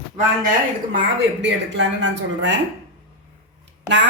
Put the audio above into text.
வாங்க, இதுக்கு மாவு எப்படி எடுக்கலான்னு நான் சொல்கிறேன். நான்